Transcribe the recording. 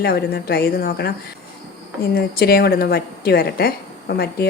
എല്ലാവരും ഒന്ന് ട്രൈ ചെയ്ത് നോക്കണം. ഇന്ന് ഇച്ചിരിയും കൂടെ ഒന്ന് വറ്റി വരട്ടെ. അപ്പം വറ്റി.